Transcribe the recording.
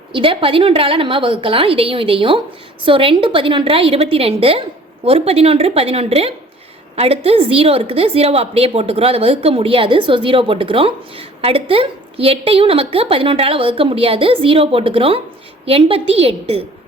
இதை 11ஆல் நம்ம வகுக்கலாம், இதையும் இதையும். ஸோ 2 11 22, ஒரு 11 11. அடுத்து 0 இருக்குது, 0 அப்படியே போட்டுக்கிறோம், அதை வகுக்க முடியாது. ஸோ 0 போட்டுக்கிறோம். அடுத்து 8ஐயும் நமக்கு 11ஆல் வகுக்க முடியாது, 0 போட்டுக்கிறோம். 88.